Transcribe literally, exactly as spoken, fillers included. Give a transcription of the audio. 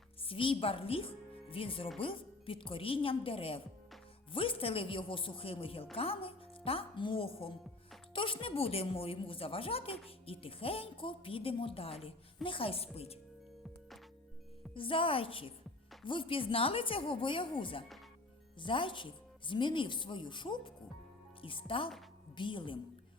Свій барліг він зробив під корінням дерев, вистелив його сухими гілками та мохом. Тож не будемо йому заважати і тихенько підемо далі. Нехай спить. Зайчик, ви впізнали цього боягуза? Зайчик змінив свою шубку і став білим.